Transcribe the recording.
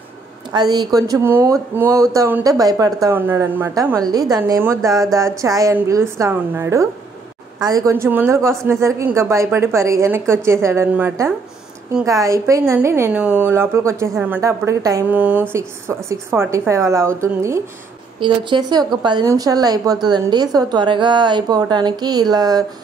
అది కొంచెం మూవ్ అవుతూ ఉంటే భయపడతా ఉన్నాడు అనమాట. మళ్ళీ దాన్ని ఏమో దా దా చాయ్ అని పిలుస్తూ ఉన్నాడు. అది కొంచెం ముందరకు వస్తునేసరికి ఇంకా భయపడి వెనక్కి వచ్చేసాడు అనమాట. ఇంకా అయిపోయిందండి, నేను లోపలికి వచ్చేసాను అనమాట. అప్పటికి టైము 6:45 అలా అవుతుంది. ఇది వచ్చేసి ఒక 10 నిమిషాల్లో అయిపోతుందండి. సో త్వరగా అయిపోవటానికి ఇలా.